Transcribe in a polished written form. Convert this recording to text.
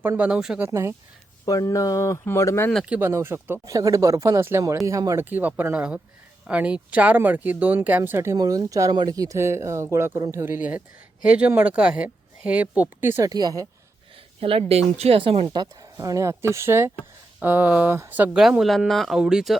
आपण बनवू शकत नाही, पण मडमॅन नक्की बनवू शकतो. आपल्याकडे बर्फ नसल्यामुळे ह्या मडकी वापरणार आहोत आणि चार मडकी, दोन कॅम्पसाठी म्हणून चार मडकी इथे गोळा करून ठेवलेली आहेत. हे जे मडकं आहे हे पोपटीसाठी आहे. ह्याला डेंगची असं म्हणतात आणि अतिशय सगळ्या मुलांना आवडीचं.